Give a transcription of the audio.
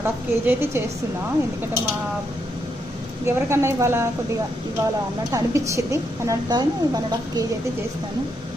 Half KG అయితే చేస్తున్నా, ఎందుకంటే మా ఎవరికన్నా ఇవాళ కొద్దిగా ఇవాళ అన్నట్టు అనిపించింది అన్నట్టు 1.5 కేజీ అయితే చేస్తాను.